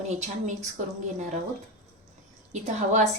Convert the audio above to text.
हे छान मिक्स करून घेणार आहोत. इथं हवा असेल.